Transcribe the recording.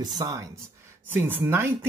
Designs. Since